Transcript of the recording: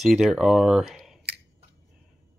See, there are